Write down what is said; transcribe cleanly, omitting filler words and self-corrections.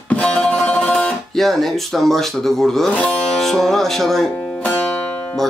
Yani üstten başladı, vurdu. Sonra aşağıdan.